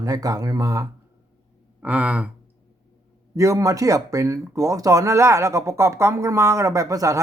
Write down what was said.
ไทยก๋างนี่มา ยืมมาเทียบเป๋นตั๋วอักษรนั่นแหละ แล้วก็ประกอบกำขึ้นมาก็แบบภาษาไทย